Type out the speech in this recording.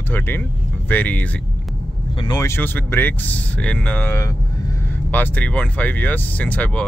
13, very easy. So no issues with brakes in past 3.5 years since I